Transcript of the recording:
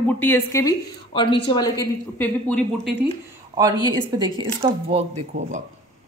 बूटी है इसके भी, और नीचे वाले के पे भी पूरी बूटी थी। और ये इस पे देखिए, इसका वर्क देखो अब आप।